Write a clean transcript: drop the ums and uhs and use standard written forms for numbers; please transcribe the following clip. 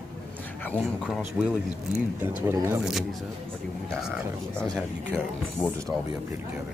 I want to cross Willie's Butte. That's what I want to do. These up, or do you want me to just cut them? I'll just have you cut them. We'll just all be up here together.